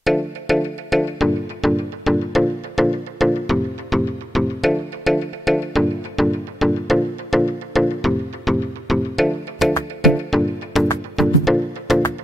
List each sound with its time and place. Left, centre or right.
0.0 s music: centre